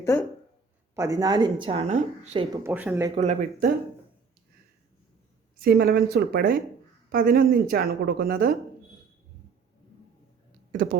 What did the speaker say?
14 ഇഞ്ചാണ് shape പോർഷനിലേക്കുള്ള width. Seam allowance ഉൾപ്പെടെ 11 ഇഞ്ചാണ് കൊടുക്കുന്നത്. ഇത്.